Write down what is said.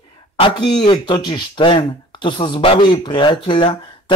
Aký je totiž ten, kto sa zbaví priateľa,